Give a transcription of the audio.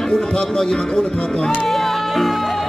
Ohne Partner, jemand ohne Partner.